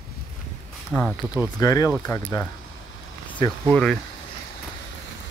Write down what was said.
А, тут вот сгорело когда. С тех пор и